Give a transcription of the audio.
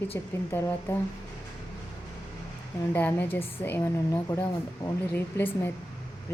చెప్పిన తర్వాత డ్యామేజెస్ ఏమైనా ఉన్నా కూడా ఓన్లీ రీప్లేస్మెంట్.